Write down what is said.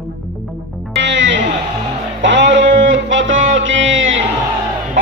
ভারত মাতা কি।